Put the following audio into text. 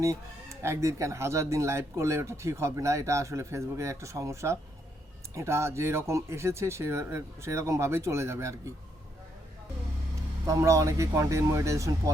একদিন কেন হাজার দিন লাইভ করলে ওটা ঠিক হবে না। এটা আসলে ফেসবুকের একটা সমস্যা, এটা যেরকম এসেছে সেরকমভাবেই চলে যাবে আর কি। তো আমরা অনেকেই কন্টেন্ট মনিটাইজেশন।